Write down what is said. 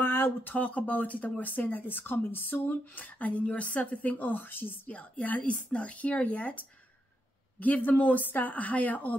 While we talk about it and we're saying that it's coming soon, and in yourself you think, oh, it's not here yet. Give the Most High all.